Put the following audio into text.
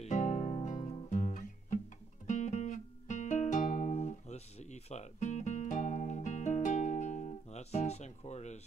Well, this is an E flat. Now that's the same chord as